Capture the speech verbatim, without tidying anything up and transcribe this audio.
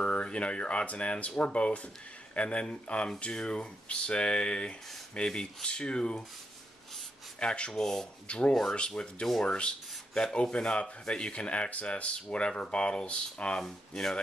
You know, your odds and ends, or both, and then um, do, say, maybe two actual drawers with doors that open up that you can access whatever bottles um, you know that.